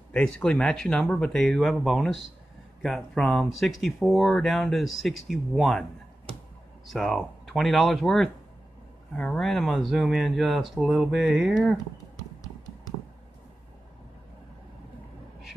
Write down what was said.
Basically match your number, but they do have a bonus. Got from 64 down to 61. So $20 worth. All right, I'm going to zoom in just a little bit here.